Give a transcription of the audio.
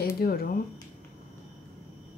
Ediyorum.